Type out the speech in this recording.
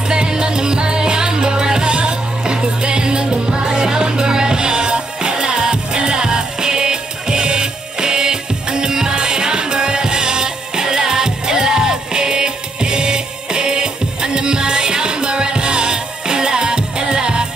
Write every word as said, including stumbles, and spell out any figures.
Stand under my umbrella. You can stand under my umbrella. Ella, Ella, eh, eh, eh. Under my umbrella. Ella, Ella, eh, eh, eh. Under my umbrella. Ella, Ella.